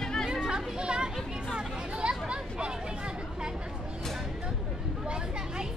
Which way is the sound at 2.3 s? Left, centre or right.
Right.